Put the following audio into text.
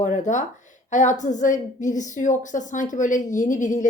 Arada. Hayatınızda birisi yoksa sanki böyle yeni biriyle